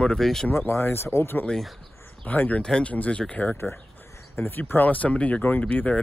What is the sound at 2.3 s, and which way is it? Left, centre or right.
Speech, left.